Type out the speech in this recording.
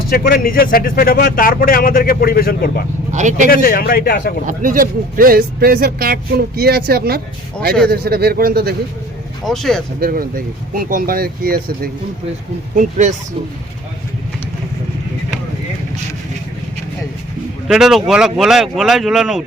Check করে নিজে satisfied হবা, তারপরে আমাদেরকে পরিবেশন করবা। ঠিক আছে, আরেকটা জিনিস- আমরা এটা আশা করব। আপনি যে প্রেসের কার্ড কোনো কি আছে আপনার আইডিয়া, সেটা বের করেন তো দেখি। অবশ্যই আছে। বের করেন দেখি কোন কোম্পানির কি আছে দেখি, কোন প্রেস। এটা তো গলায় ঝোলানো।